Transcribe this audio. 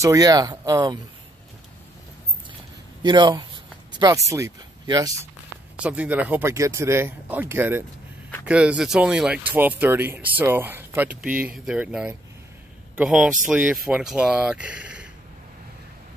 So yeah, you know, it's about sleep. Yes? Something that I hope I get today. I'll get it because it's only like 12:30. So if I have to be there at 9, go home, sleep, 1 o'clock.